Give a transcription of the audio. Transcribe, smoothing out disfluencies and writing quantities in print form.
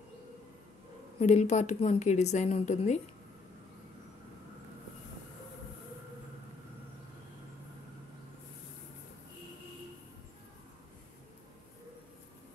Middle పార్ట్కి మనకి design ఉంటుంది.